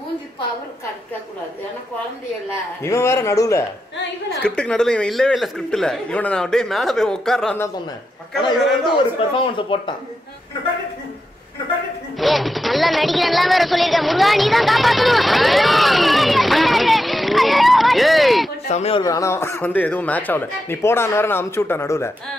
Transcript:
மூஞ்சி பவர் கட்டக்கூடாது, ஏன்னா குழந்தையல்ல. இவன் வேற நடுவுல ஸ்கிரிப்டுக்கு நடுவுல இவன் இல்லவே இல்லை ஸ்கிரிப்ட்ல. இவனை நான் அப்படியே மேல போய் உட்கார்றான்னு தான் சொன்னேன். ஆனா இவன் வந்து ஒரு பெர்ஃபார்மன்ஸை போட்டான். நல்லா நடிக்கிறேன்லாம் வேற சொல்லியிருக்கேன். முருகா நீ தான் காப்பாத்தணும். ஏய் செம்மையா ஒரு, ஆனா வந்து எதுவும் மேட்ச் ஆகல. நீ போடான்னு வேற நான் அமுச்சு விட்டேன் நடுவுல.